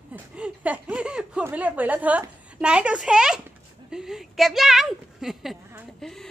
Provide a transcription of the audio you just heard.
พูดไปเรื่อยเปื่อยแล้วเธอ ไหนดูซิ เก็บยัง